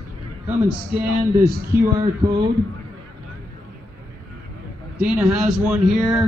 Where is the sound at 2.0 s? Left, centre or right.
Centre.